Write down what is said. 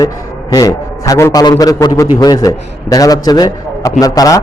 হ্যাঁ, ছাগল পালন করে কোটিপতি হয়েছে। দেখা যাচ্ছে যে আপনার তারা।